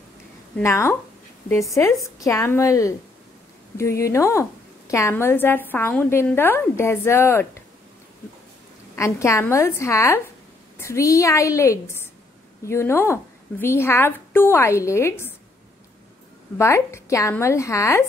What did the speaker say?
Now this is camel. Do you know camels are found in the desert? And camels have 3 eyelids. You know, we have 2 eyelids, but camel has